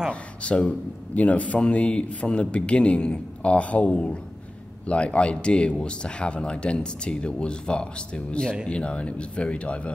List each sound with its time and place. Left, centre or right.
0.1 s a man's voice: left